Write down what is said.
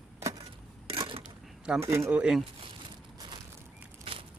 ทำเองเออเอง